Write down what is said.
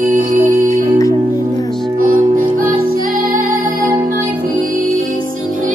Ond efallai mai fi sy'n.